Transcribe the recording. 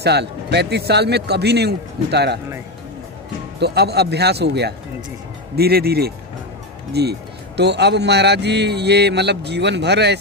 साल, 35 साल में कभी नहीं उतारा? नहीं। तो अब अभ्यास हो गया जी, धीरे धीरे। जी। तो अब महाराज जी ये मतलब जीवन भर।